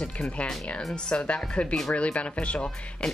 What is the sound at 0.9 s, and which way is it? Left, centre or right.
Speech, centre.